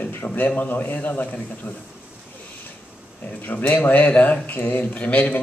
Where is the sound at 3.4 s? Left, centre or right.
Left.